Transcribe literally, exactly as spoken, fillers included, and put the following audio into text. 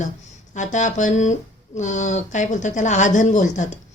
आता आपण काय बोलतात त्याला, आधण बोलतात.